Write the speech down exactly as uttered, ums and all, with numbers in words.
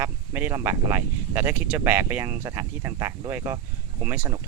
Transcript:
ไม่ได้ลำบากอะไร แต่ถ้าคิดจะแบกไปยังสถานที่ต่างๆ ด้วยก็คงไม่สนุก